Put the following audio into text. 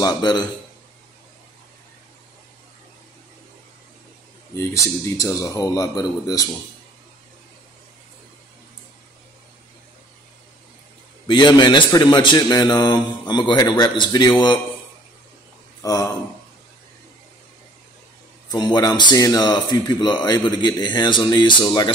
Lot better. Yeah, you can see the details a whole lot better with this one. But yeah, man, that's pretty much it, man. I'm gonna go ahead and wrap this video up. From what I'm seeing, a few people are able to get their hands on these. So like I